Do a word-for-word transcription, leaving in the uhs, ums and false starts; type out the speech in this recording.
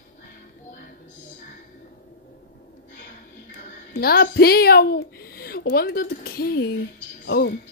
Not P. I, I want to go to K. Oh.